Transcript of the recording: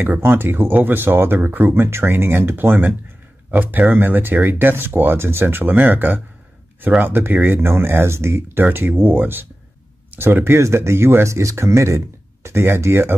Negroponte, who oversaw the recruitment, training, and deployment of paramilitary death squads in Central America throughout the period known as the Dirty Wars. So it appears that the U.S. is committed to the idea of